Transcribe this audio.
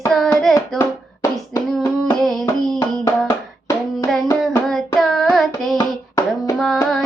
તો વિષ્ણુએ લીધા, ચંદન હતા તે બ્રહ્મા.